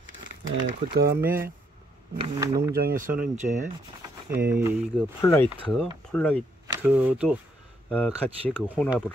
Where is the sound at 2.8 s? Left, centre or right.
Right.